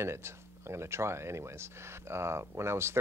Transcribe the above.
Minute. I'm going to try anyways. When I was